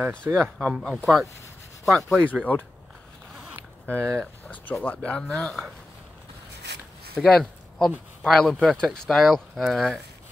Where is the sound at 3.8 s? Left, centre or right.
Centre.